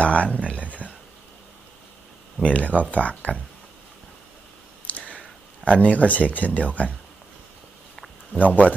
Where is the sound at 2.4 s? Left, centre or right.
Left.